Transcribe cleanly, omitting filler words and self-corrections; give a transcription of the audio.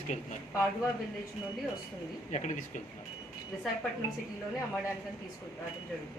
తీసుకెళ్తున్నారు? Padua village నుండి వస్తుంది. ఎక్కడ తీసుకెళ్తున్నారు? విశాఖపట్నం సిటీలోనే అమ్మడానికని తీసుకురావడం జరుగుతుంది.